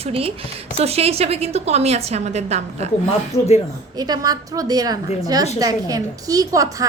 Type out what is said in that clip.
চুড়ি, সো সেই হিসাবে কিন্তু কমই আছে আমাদের দামটা। আপু মাত্র 1.5 আনা। এটা মাত্র 1.5 আনা। জাস্ট দেখেন কি কথা।